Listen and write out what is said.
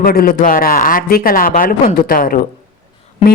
పెట్టుబడుల ద్వారా ఆర్థిక లాభాలు పొందుతారు. మీ